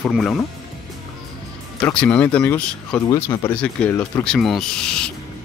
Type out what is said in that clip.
Fórmula 1. Próximamente, amigos, Hot Wheels, me parece que los próximos